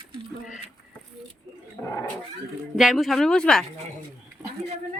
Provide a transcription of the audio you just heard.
যাইবু সামনে বসবা?